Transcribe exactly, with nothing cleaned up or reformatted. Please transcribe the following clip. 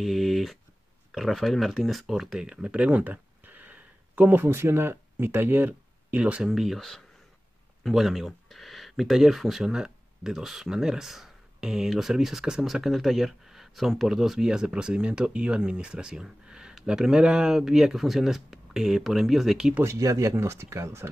Eh, Rafael Martínez Ortega me pregunta, ¿cómo funciona mi taller y los envíos? Bueno, amigo, mi taller funciona de dos maneras. Eh, los servicios que hacemos acá en el taller son por dos vías de procedimiento y o administración. La primera vía que funciona es eh, por envíos de equipos ya diagnosticados.